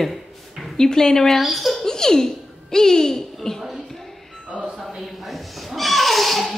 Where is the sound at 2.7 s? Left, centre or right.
Centre.